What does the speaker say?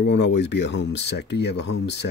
There won't always be a home sector. You have a home sector.